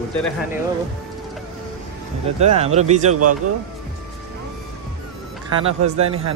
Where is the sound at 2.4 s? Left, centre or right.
Centre.